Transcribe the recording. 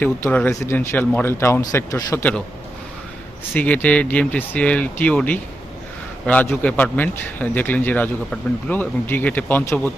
Uttara residential model town sector 17। C গেটে DMTCL TOD RAJUK apartment, দেখলেন যে রাজউক অ্যাপার্টমেন্টগুলো, এবং ডি গেটে পঞ্চবতী।